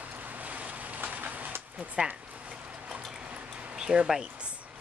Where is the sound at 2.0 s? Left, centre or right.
Right.